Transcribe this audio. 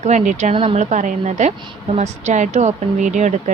വേണ്ടിയിട്ടാണ് നമ്മൾ പറയുന്നത്. അപ്പോൾ മസ്റ്റായിട്ട് ഓപ്പൺ വീഡിയോ എടുക്കുക.